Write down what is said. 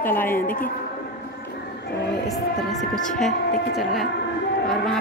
कल आए हैं देखिए, तो इस तरह से कुछ है देखिए चल रहा है। और वहाँ।